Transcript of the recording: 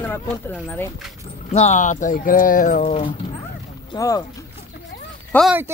No me apunto la nariz. No te creo. No. Ay, te.